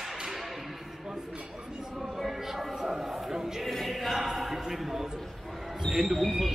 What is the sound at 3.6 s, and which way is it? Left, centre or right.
Choir, centre.